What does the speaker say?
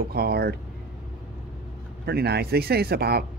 Card. Pretty nice. They say it's about